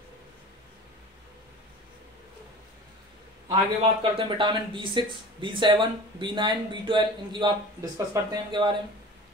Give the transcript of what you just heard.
आगे बात करते हैं vitamin B6, B7, B9, B12, इनकी बात डिस्कस करते हैं इनके बारे में।